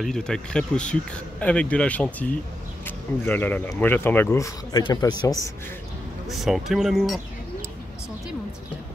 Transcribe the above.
De ta crêpe au sucre avec de la chantilly. Ouh là là là là, moi j'attends ma gaufre avec impatience. Santé mon amour. Santé mon petit cœur.